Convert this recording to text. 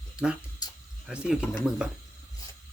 นะ ปลาซิวกินแต่มือบ่